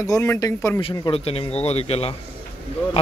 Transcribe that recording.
Government ಹೆಂಗೆ permission ಕೊಡುತ್ತೆ ನಿಮ್ಗೆ ಹೋಗೋದಕ್ಕೆಲ್ಲ?